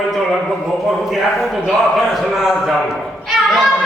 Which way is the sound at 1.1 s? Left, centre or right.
Centre.